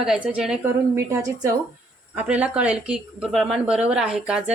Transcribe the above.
बघायचं, जेणेकरून मिठाची चव आपल्याला कळेल की प्रमाण बरोबर आहे का. जर